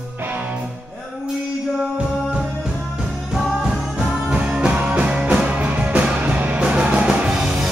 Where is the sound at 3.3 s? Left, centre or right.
Centre.